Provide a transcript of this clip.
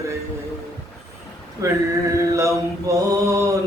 வெள்ளம் போல்.